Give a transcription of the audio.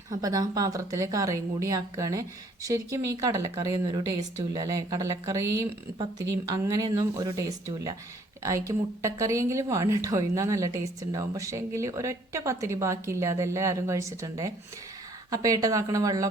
അപ്പോൾ അതാ പാത്രത്തിൽ കറിയും കൂടി ആക്കുകയാണ്. ശരിക്കും ഈ കടലക്കറിയൊന്നും ഒരു ടേസ്റ്റും ഇല്ല അല്ലേ? കടലക്കറിയും പത്തിരിയും അങ്ങനെയൊന്നും ഒരു ടേസ്റ്റും ഇല്ല. അതിക്ക് മുട്ടക്കറിയെങ്കിലും വേണം കേട്ടോ, എന്നാൽ നല്ല ടേസ്റ്റ് ഉണ്ടാവും. പക്ഷേ എങ്കിൽ ഒരൊറ്റ പത്തിരി ബാക്കിയില്ല, അതെല്ലാവരും കഴിച്ചിട്ടുണ്ടേ. അപ്പോൾ ഏട്ടതാക്കണ വെള്ളം.